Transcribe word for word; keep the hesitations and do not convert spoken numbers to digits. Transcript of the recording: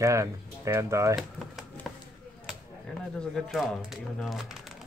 Can. Bandai. Bandai does a good job, even though.